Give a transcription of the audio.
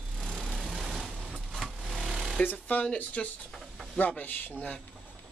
There's a phone, it's just rubbish in there.